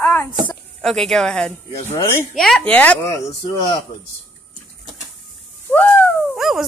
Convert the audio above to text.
Okay, go ahead. You guys ready? Yep. Yep. All right, let's see what happens. Woo! That was